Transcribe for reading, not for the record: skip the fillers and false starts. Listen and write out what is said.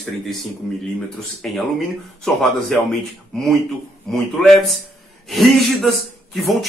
35 milímetros em alumínio. São rodas realmente muito, muito leves, rígidas, que vão te